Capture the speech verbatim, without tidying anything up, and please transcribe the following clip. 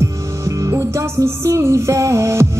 Ou danse Miss Univers.